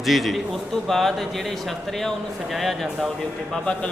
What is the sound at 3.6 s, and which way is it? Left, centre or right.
Speech, centre.